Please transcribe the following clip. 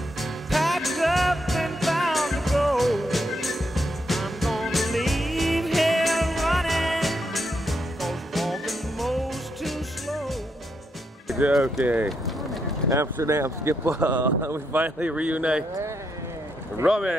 Packed up and bound to go. I'm gonna leave here running, 'cause walking most too slow. Okay, Amsterdam Schiphol. We finally reunite. Romy.